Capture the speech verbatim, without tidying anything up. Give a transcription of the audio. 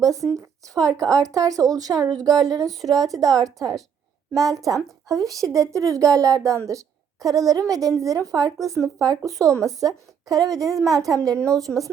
Basınç farkı artarsa oluşan rüzgarların sürati de artar. Meltem, hafif şiddetli rüzgarlardandır. Karaların ve denizlerin farklı ısınıp farklı soğuması, kara ve deniz meltemlerinin oluşmasını.